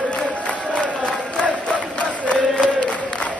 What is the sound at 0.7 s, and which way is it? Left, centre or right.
Crowd, left.